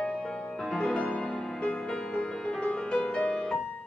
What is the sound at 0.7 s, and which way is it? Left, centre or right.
Music, centre.